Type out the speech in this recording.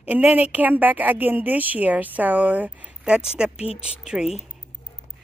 And then it came back again this year. So that's the peach tree.